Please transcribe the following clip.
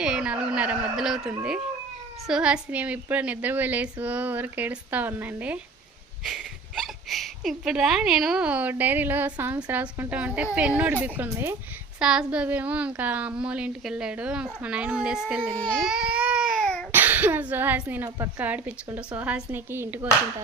4:30 మధ్యలో అవుతుంది. సుహాసిని ఏమో ఇప్పుడు నిద్రపోలేసి ఊరికి ఏడుస్తూ ఉందండి. ఇప్పుడు నేను డైరీలో సాంగ్స్ రాసుకుంటా ఉంటే పెన్ను బిక్కుంది. సాస్ బాబు ఏమో ఇంకా అమ్మోళ్ళ ఇంటికి వెళ్ళాడు, మా నాయనమ్మ తీసుకెళ్ళింది. సుహాసిని నేను ఒక పక్క ఆడిపించుకుంటా. సుహాసినికి ఇంటికి వచ్చిన తర్వాత.